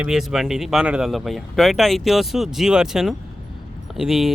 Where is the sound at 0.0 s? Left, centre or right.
Centre.